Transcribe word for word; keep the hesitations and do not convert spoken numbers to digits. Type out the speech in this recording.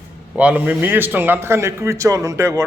వాళ్ళు మీ మీ ఇష్టం. అంతకన్నా ఎక్కువ ఇచ్చేవాళ్ళు ఉంటే కూడా.